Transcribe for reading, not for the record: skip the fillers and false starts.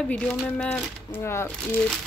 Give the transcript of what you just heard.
Video में मैं ये।